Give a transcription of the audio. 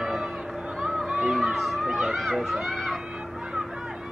Deans take back possession.